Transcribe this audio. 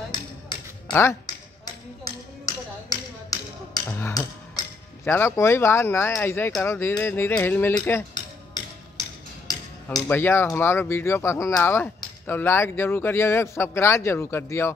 हाँ चलो कोई बात ना, ऐसे ही करो धीरे धीरे हिल मिल के। हम भैया हमारो वीडियो पसंद आवे तो लाइक जरूर करिए, एक सब्सक्राइब जरूर कर दियो।